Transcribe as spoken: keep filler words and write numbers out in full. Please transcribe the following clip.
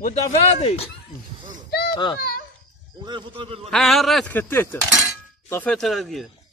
ودع فادي. ها هاي هريت كتيته طفيت الارجيله.